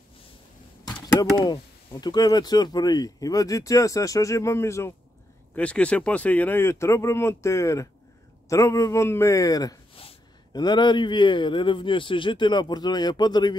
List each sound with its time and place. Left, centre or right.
0.8 s a man's voice: centre